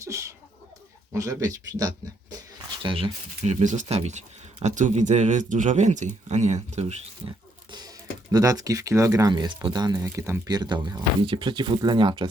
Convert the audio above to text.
Chociaż może być przydatne, szczerze, żeby zostawić. A tu widzę, że jest dużo więcej. A nie, to już nie. Dodatki w kilogramie jest podane, jakie tam pierdoły. O, widzicie, przeciwutleniacze.